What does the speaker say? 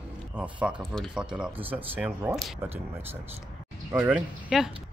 Oh fuck, I've already fucked that up. Does that sound right? That didn't make sense. Are you ready? Yeah.